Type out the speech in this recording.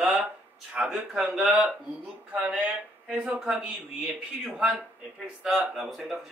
좌극한과 우극한을 해석하기 위해 필요한 fx다 라고 생각하시면.